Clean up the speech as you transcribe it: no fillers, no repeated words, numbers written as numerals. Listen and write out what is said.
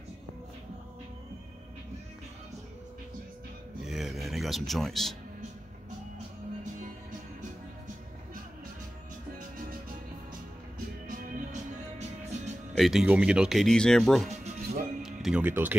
Yeah, man, they got some joints. Hey, you think you gonna get those KDs in, bro? You think you gonna get those